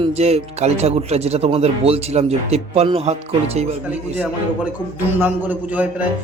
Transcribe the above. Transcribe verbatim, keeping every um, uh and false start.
যে কালী ঠাকুরটা যেটা তোমাদের বলছিলাম যে তেপ্পান্ন হাত করেছে, এইবার কালী পুজো আমাদের ওখানে খুব ধুমধাম করে পুজো হয় প্রায়।